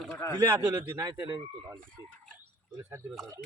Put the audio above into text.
দিলে আদলে দি নাই তাহলে তো ভালো। বলে সাত দিবে।